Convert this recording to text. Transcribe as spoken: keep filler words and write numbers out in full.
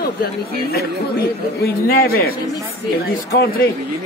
We, we never in this country.